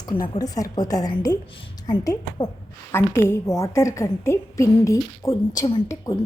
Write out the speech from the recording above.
కూడా సరిపోతుందండి. అంటే వాటర్ కంటే పిండి కొంచెం అంటే కొంచెం.